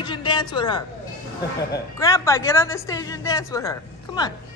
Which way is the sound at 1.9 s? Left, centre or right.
Centre.